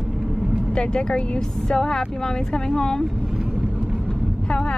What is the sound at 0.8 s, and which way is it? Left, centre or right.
A woman's voice, left.